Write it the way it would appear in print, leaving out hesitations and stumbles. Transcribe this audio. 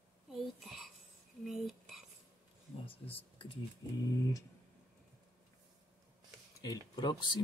Me dictas. Vas a escribir el próximo.